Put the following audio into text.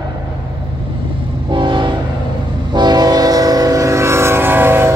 (no speech)